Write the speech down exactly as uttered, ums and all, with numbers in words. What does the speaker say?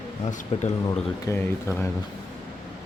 Hospital ನೋಡೋದಕ್ಕೆ ಈ ಥರ ಇದೆ.